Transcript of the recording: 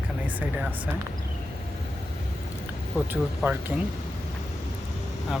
এখানে এই সাইডে আছে প্রচুর পার্কিং।